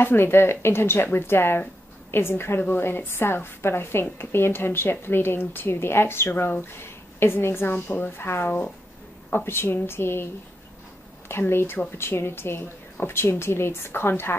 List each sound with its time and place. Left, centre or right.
0.0 s a woman's voice: left
11.2 s a woman's voice: left